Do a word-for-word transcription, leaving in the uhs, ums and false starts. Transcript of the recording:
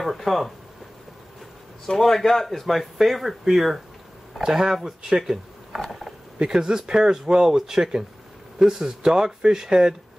Ever come. So what I got is my favorite beer to have with chicken, because this pairs well with chicken. This is Dogfish Head.